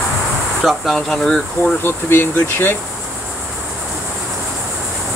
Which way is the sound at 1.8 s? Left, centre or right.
Left.